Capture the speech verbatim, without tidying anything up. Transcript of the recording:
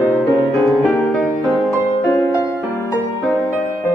(no speech)